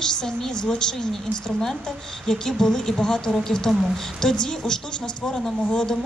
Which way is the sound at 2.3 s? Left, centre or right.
Centre.